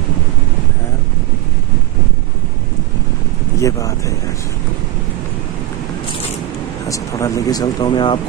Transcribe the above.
हाँ, ये बात है यार। ऐसा थोड़ा लेके चलता हूँ मैं आपको।